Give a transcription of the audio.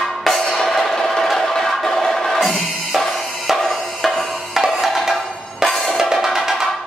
(no speech)